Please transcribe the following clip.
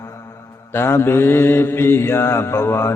Sabbe piyā bhavantu.